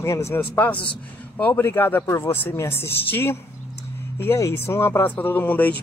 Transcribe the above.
Acompanhando os meus passos. Obrigada por você me assistir. E é isso, um abraço para todo mundo aí de